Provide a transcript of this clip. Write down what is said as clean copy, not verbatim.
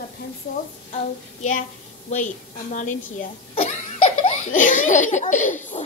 Pencils. Oh, yeah. Wait, I'm not in here.